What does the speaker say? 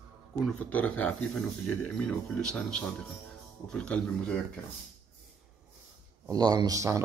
كونوا في الطرف عفيفا، وفي اليد أمينا، وفي اللسان صادقا، وفي القلب متذكرا. الله المستعان.